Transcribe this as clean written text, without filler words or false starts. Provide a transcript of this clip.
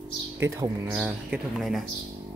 Cái thùng này nè.